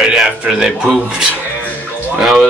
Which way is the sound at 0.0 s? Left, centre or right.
Centre.